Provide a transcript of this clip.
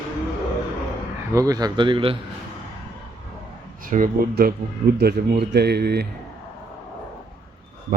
बघू शकता तिकडं सगळं बुद्धाच्या मूर्त्या आहे.